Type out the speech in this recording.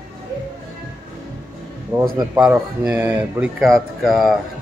Rôzne parochne, blikátka.